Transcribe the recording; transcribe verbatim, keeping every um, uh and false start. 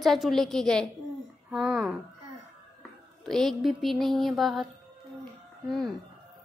चाचू लेके गए। हाँ, तो एक भी पी नहीं है बाहर। हम्म।